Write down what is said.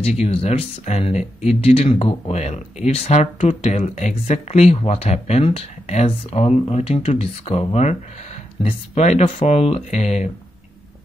Users, and it didn't go well. It's hard to tell exactly what happened, as all waiting to discover. Despite of all a